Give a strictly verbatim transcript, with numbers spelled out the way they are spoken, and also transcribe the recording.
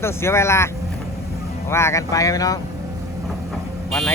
ต้องเสียเวลา ว่ากันไปครับพี่น้อง วันไหน